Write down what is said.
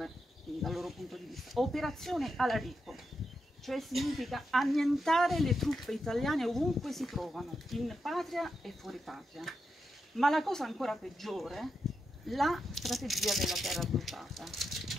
Quindi dal loro punto di vista. Operazione Alarico, cioè significa annientare le truppe italiane ovunque si trovano, in patria e fuori patria. Ma la cosa ancora peggiore, la strategia della terra bruciata.